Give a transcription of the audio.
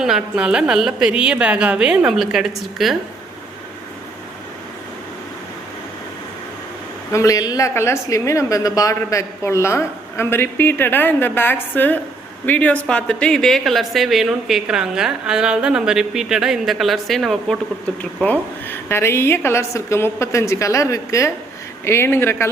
நாட்டினால நல்ல பெரிய பேக்காகவே நம்மளுக்கு கிடச்சிருக்கு. நம்மள எல்லா கலர்ஸ்லேயுமே நம்ம இந்த பார்டர் பேக் போடலாம். நம்ம ரிப்பீட்டடாக இந்த பேக்ஸு வீடியோஸ் பார்த்துட்டு இதே கலர்ஸே வேணும்னு கேட்குறாங்க. அதனால தான் நம்ம ரிப்பீட்டடாக இந்த கலர்ஸே நம்ம போட்டு கொடுத்துட்ருக்கோம். நிறைய கலர்ஸ் இருக்குது, 35 கலர் இருக்குது. வேணுங்கிற கலர்.